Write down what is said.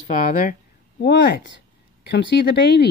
Father. What? Come see the baby.